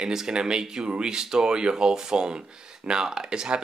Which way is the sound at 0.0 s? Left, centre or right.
Centre.